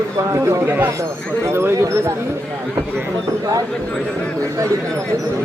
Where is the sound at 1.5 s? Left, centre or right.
Right.